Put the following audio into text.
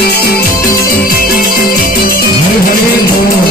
Hari Hari.